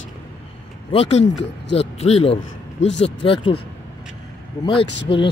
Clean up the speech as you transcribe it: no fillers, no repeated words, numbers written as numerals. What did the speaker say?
Rocking the trailer with the tractor, from my experience.